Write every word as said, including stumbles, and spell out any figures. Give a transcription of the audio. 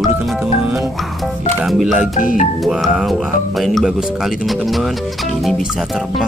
Teman-teman. Kita ambil lagi. Wow, apa ini bagus sekali teman-teman. Ini bisa terbang.